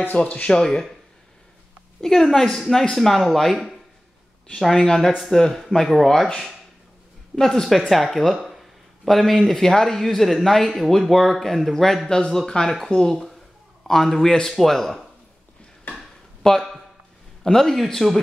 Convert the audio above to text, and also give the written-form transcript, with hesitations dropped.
Off to show you. You get a nice amount of light shining on. That's my garage. Nothing spectacular, but I mean, if you had to use it at night, it would work, and the red does look kind of cool on the rear spoiler. But another YouTuber